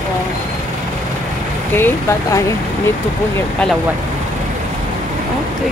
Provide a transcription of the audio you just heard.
Okay, but I need to go here Palawan. Okay.